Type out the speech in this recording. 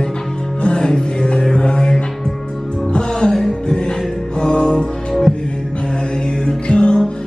I feel it right. I've been hoping that you'd come.